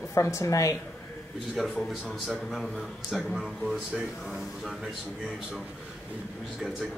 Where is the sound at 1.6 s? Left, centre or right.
Centre.